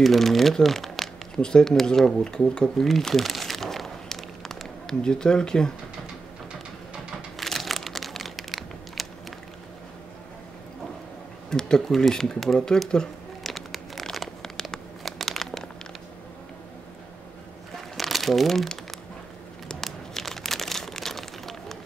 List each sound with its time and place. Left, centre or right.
0.0 s speech: centre
2.9 s crumpling: centre
5.0 s speech: centre
7.3 s crumpling: centre
11.5 s speech: centre
13.4 s a sound: centre
14.1 s crumpling: centre
17.9 s crumpling: centre
19.7 s a sound: centre